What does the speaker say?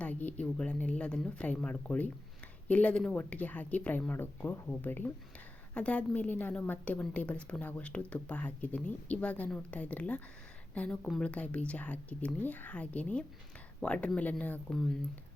ಆಗಿ ಇವುಗಳನ್ನೆಲ್ಲದನ್ನು ಫ್ರೈ ಮಾಡ್ಕೊಳ್ಳಿ. ಎಲ್ಲದನ್ನು ಒಟ್ಟಿಗೆ ಹಾಕಿ ಫ್ರೈ ಮಾಡೋಕ್ಕೂ ಹೋಗಬೇಡಿ. ಅದಾದಮೇಲೆ ನಾನು ಮತ್ತೆ 1 ಟೇಬಲ್ ಸ್ಪೂನ್ ಆಗುವಷ್ಟು ತುಪ್ಪ ಹಾಕಿದ್ದೀನಿ. ಇವಾಗ ನೋಡ್ತಾ ಇದ್ರಲ್ಲ, ನಾನು ಕುಂಬಳಕಾಯಿ ಬೀಜ ಹಾಕಿದ್ದೀನಿ. ಹಾಗೆಯೇ ವಾಟರ್ ಮೆಲನ್.